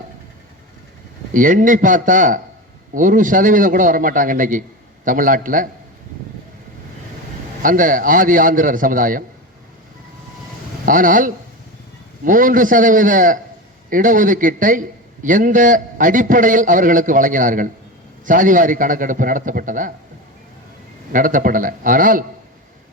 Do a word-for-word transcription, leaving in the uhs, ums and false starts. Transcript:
எண்ணி பார்த்தா ஒரு சதவீதம் கூட வரமாட்டாங்க இன்னைக்கு தமிழ்நாட்டில் அந்த ஆதி ஆந்திரர் சமுதாயம். ஆனால் மூன்று சதவீத இடஒதுக்கீட்டை எந்த அடிப்படையில் அவர்களுக்கு வழங்கினார்கள்? சாதிவாரி கணக்கெடுப்பு நடத்தப்பட்டதா? நடத்தப்படலை. ஆனால்.